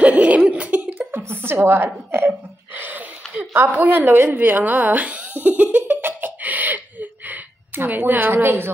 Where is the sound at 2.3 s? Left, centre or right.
Right.